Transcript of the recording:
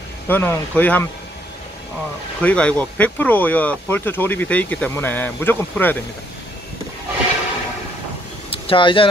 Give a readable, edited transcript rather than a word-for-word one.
이거는 거의 거의가 아니고 100% 볼트 조립이 되어 있기 때문에 무조건 풀어야 됩니다. 자, 이제는.